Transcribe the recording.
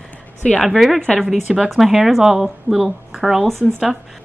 So yeah, I'm very, very excited for these two books. My hair is all little curls and stuff.